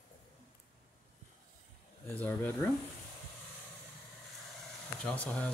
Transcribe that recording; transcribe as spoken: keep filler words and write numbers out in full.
Is our bedroom, which also has